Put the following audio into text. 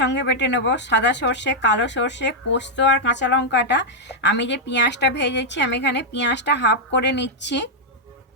সঙ্গে বেটে নেব সাদা সর্ষে, কালো সর্ষে, পোস্ত আর কাঁচা লঙ্কাটা। আমি যে পেঁয়াজটা ভেজেছি, আমি এখানে পেঁয়াজটা হাফ করে নিচ্ছি।